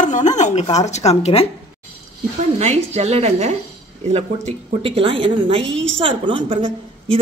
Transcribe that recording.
நான் உங்களுக்கு அரைச்சி காமிக்கிறேன். இப்போ நைஸ் ஜல்லடைங்க இதில் கொட்டிக்கலாம். ஏன்னா நைஸாக இருக்கணும். பாருங்கள், இது.